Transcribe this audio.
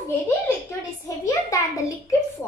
Any liquid is heavier than the liquid form.